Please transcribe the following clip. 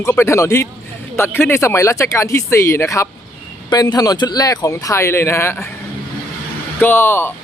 ก็เป็นถนนที่ตัดขึ้นในสมัยรัชกาลที่ 4 นะครับ เป็นถนนชุดแรกของไทยเลยนะฮะ ก็